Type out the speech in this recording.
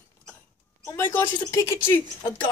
Oh my gosh, it's a Pikachu! A